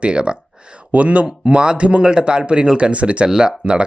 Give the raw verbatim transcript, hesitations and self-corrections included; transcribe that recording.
പ്രത്യേകത. ഒന്നും മാധ്യമങ്ങളുടെ താല്പര്യങ്ങൾക്കനുസരിച്ചല്ല നടക്കുന്നത്.